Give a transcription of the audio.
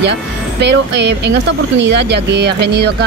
¿Ya? Pero en esta oportunidad, ya que has venido acá